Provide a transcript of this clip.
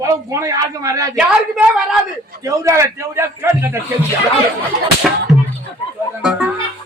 குணம் யாருக்கும் வராது. யாருக்குமே வராது. தேவடியா தேவடியா கேட்டு கட்ட தேவடியா.